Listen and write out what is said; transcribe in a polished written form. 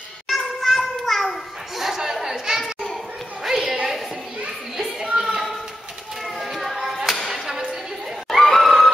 Na, schau, jetzt habe ich ganz. Uiuiui, das sind die Lissäffchen hier. Dann schauen wir zu den Lissäffchen.